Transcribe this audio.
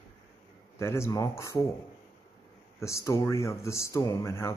That is Mark 4, the story of the storm and how